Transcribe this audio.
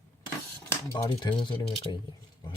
말이 되는 소리입니까 이게?